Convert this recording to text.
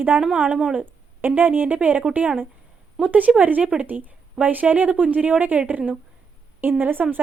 ഇതാണ് മാളുമോള്, എന്റെ അനിയന്റെ പേരക്കുട്ടിയാണ്. മുത്തശ്ശി പരിചയപ്പെടുത്തി. വൈശാലി അത് പുഞ്ചിരിയോടെ കേട്ടിരുന്നു. ഇന്നലെ.